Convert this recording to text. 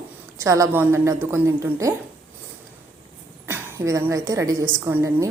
చాలా బాగుందండి అద్దుకొని తింటుంటే. ఈ విధంగా అయితే రెడీ చేసుకోండి అన్ని.